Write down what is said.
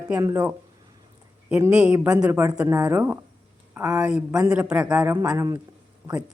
వృద్ధాప్యంలో ఎన్ని ఇబ్బందులు పడుతున్నారో ఆ ఇబ్బందుల ప్రకారం మనం ఒక.